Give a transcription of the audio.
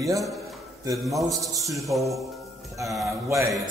The most suitable way.